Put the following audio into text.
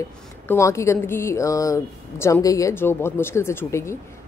तो वहाँ की गंदगी जम गई है जो बहुत मुश्किल से छूटेगी।